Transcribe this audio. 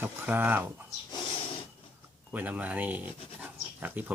คร่าวๆกล้วยน้ำว้านี่ จากที่ผม